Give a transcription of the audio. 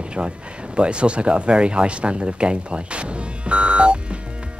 Drive, but it's also got a very high standard of gameplay.